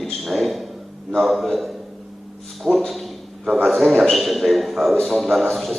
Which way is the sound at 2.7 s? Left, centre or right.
Centre.